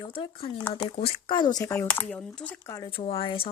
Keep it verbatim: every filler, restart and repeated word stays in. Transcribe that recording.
여덟 칸이나 되고 색깔도 제가 요즘 연두 색깔을 좋아해서.